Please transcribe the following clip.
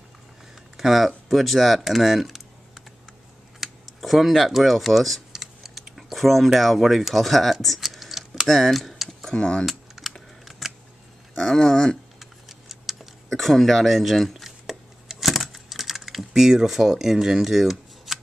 Kind of bridge that, and then chromed out grill first. Chromed out, whatever you call that. But then, come on. Come on. The chromed out engine. Beautiful engine too.